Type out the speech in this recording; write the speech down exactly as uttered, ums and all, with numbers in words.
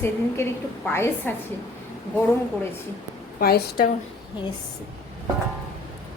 সেদিনকের একটু পায়েস আছে, গরম করেছি, পায়েসটাও এসছে।